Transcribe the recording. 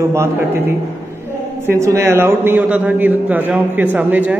वो बात करती थी। सिंस उन्हें अलाउड नहीं होता था कि राजाओं के सामने जाएं।